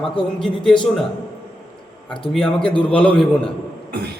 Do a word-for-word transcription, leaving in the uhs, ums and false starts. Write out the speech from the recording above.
আমাকে হুমকি দিতে এসো না, আর তুমি আমাকে দুর্বলও ভেবো না।